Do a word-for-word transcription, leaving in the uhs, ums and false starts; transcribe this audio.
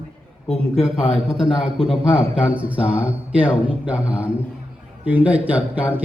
กลุ่มเครือข่ายพัฒนาคุณภาพการศึกษาแก้วมุกดาหาร จึงได้จัดการ